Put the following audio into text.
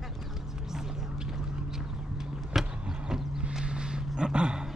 That comes for sale.